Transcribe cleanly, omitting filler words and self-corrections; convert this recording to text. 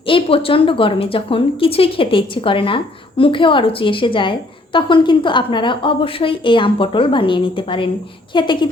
এই প্রচণ্ড গরমে যখন কিছুই খেতে ইচ্ছে করে না, মুখেও অরুচি এসে যায়, তখন কিন্তু আপনারা অবশ্যই এই আম পটল বানিয়ে নিতে পারেন। খেতে কিন্তু।